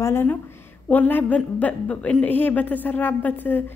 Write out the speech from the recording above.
ነው። ወላሂ ይሄ በተሰራበት።